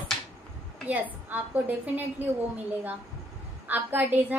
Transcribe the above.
Yes, आपको definitely वो मिलेगा। आपका डिजायर।